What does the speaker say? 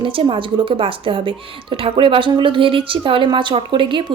এনেছে, মাছগুলোকে বাছতে হবে। তো ঠাকুরের বাসনগুলো ধুয়ে দিচ্ছি, তাহলে মা চট করে গিয়ে।